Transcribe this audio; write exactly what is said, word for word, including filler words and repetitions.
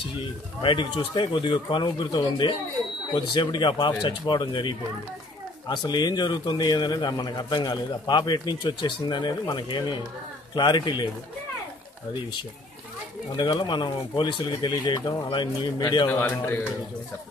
బయటికి చూస్తే కొద్దిగా కొన ఊపిరితో ఉంది. కొద్దిసేపటికి ఆ పాప చచ్చిపోవడం జరిగిపోయింది. అసలు ఏం జరుగుతుంది ఏందనేది మనకు అర్థం కాలేదు. ఆ పాప ఎటు నుంచి వచ్చేసింది అనేది మనకేమీ క్లారిటీ లేదు. అది విషయం. అందువల్ల మనం పోలీసులకి తెలియజేయడం, అలాగే మీడియా తెలియజేయడం.